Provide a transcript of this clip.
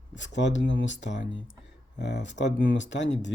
В складеному стані. В складеному стані.